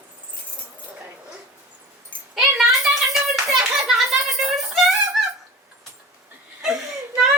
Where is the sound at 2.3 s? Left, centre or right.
Centre.